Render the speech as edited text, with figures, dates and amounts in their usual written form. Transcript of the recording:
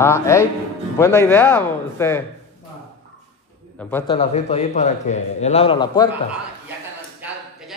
Ah, hey, buena idea usted. Han puesto el lacito ahí para que él abra la puerta. Ya.